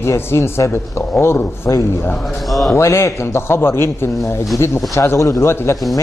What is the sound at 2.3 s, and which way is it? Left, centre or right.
Speech, centre.